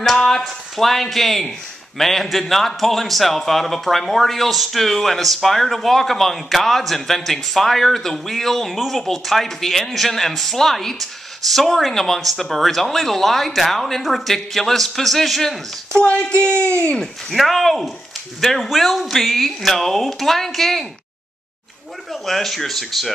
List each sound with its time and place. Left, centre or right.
0.0 s a man's voice: centre
15.9 s a sound: centre
17.0 s a man's voice: centre
22.1 s a man's voice: centre